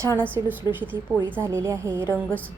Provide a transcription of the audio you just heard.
छान अशी लुसलुशीत ही पोळी झालेली आहे. रंग.